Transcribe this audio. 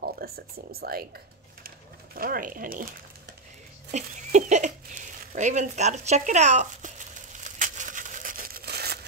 All this, it seems like. All right, honey. Raven's got to check it out.